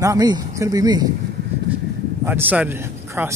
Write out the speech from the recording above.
Not me. Couldn't be me. I decided to cross.